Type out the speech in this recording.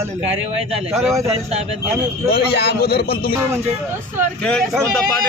कार्यवाही झाली. कारवाई झाली. ताब्यात आम्ही बरं, या अगोदर पण तुम्ही म्हणजे कोणता पाटील?